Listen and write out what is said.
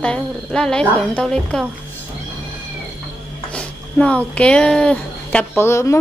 Là lấy phần tao lấy câu nó cái chập bự.